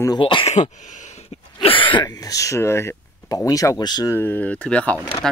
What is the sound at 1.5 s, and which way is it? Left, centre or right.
Speech, left.